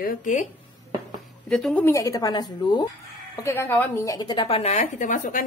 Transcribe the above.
Okey. Kita tunggu minyak kita panas dulu. Okey kawan-kawan, minyak kita dah panas. Kita masukkan.